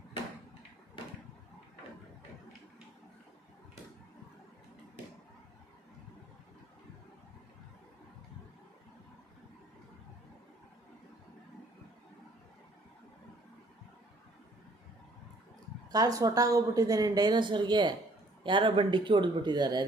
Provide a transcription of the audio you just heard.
ಕಾಲು ಸೊಟ್ಟಾಗೋಗ್ಬಿಟ್ಟಿದೆ ನಿನ್ನ ಡೈನೋಸರ್ಗೆ, ಯಾರೋ ಬಂದು ಡಿಕ್ಕಿ ಹೊಡೆದ್ಬಿಟ್ಟಿದ್ದಾರೆ.